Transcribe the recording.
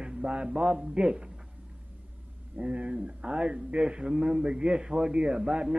By Bob Dick. And I just remember just what year, about